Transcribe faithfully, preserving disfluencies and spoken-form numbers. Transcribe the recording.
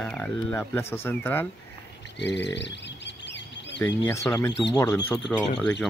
La plaza central eh, tenía solamente un borde. Nosotros, de que